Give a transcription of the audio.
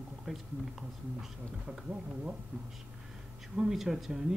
لقيت أن القاسم المشترك الأكبر هو 12. شوفوا مثال ثاني.